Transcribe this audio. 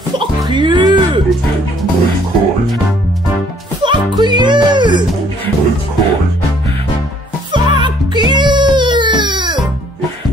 Fuck you! Fuck you! Fuck you!